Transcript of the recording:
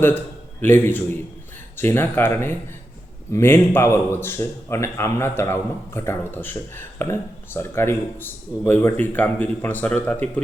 મદદ લેવી જોઈએ, જેના કારણે મેન પાવર વધશે અને આમના તણાવમાં ઘટાડો થશે અને સરકારી વહીવટી કામગીરી પણ સરળતાથી પૂરી.